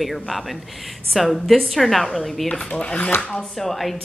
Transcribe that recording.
Bigger bobbin. So this turned out really beautiful. And then also I